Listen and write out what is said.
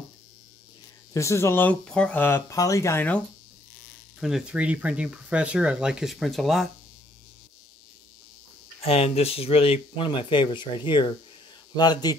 This is a low PolyDino from the 3D Printing Professor. I like his prints a lot. And this is really one of my favorites right here. A lot of detail.